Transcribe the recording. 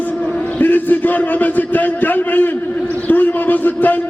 Birisi görmemezlikten gelmeyin, duymamazlıktan.